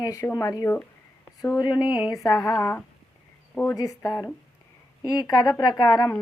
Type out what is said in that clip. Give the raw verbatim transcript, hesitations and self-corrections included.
మరియు సూర్యుని సహా పూజిస్తారు. ఈ కథ ప్రకారం.